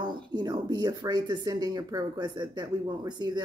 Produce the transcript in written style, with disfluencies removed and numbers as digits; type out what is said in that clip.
Don't, be afraid to send in your prayer requests that we won't receive them.